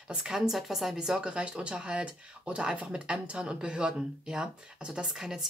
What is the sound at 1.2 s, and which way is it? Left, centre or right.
Speech, right.